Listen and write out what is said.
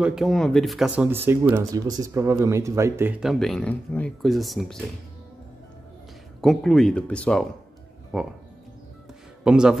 Aqui é uma verificação de segurança, e vocês provavelmente vai ter também, né? É coisa simples aí. Concluído, pessoal. Ó. Vamos